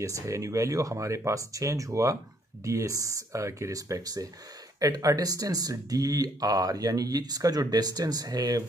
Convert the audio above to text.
है, यानी वैल्यू हमारे पास चेंज हुआ ds के रिस्पेक्ट से। At a distance dr, यानी ये इसका जो डिस्टेंस है।